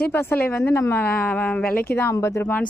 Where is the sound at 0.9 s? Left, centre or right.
Left.